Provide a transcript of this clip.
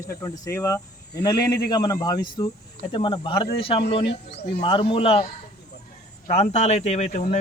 చేసినటువంటి సేవ ఎనలేనిదిగా మనం భావిస్తూ, అయితే మన భారతదేశంలోని ఈ మారుమూల ప్రాంతాలు అయితే ఏవైతే ఉన్నాయో.